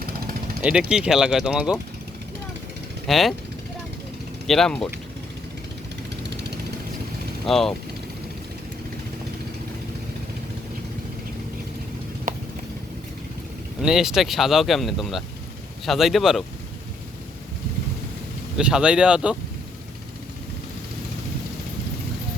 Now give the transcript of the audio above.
এটা কি খেলা কয় তোমাকে? হ্যাঁ, ক্যারাম বোর্ড। ও, এমনি স্ট্রাইক সাজাও কেমনে তোমরা? সাজাইতে পারো? তো সাজাই দেওয়া তো।